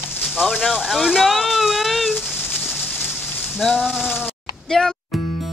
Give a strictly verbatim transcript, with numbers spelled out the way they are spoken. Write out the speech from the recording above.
Oh no! Oh no! No! There are.